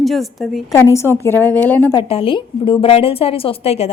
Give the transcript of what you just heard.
వస్తుంది. కనీసం ఒక 20,000 అయినా పెట్టాలి. ఇప్పుడు బ్రైడల్ శారీస్ వస్తాయి కదా.